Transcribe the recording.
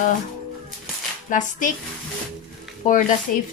Plastic for the safety.